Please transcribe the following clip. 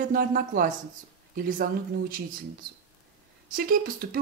Одноклассницу или занудную учительницу. Сергей поступил.